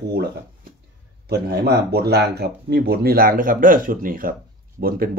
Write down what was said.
คู่แล้วครับ เพิ่นให้มาบนล่างครับ มีบนมีล่างนะครับ เด้อ ชุดนี้ครับ บนเป็น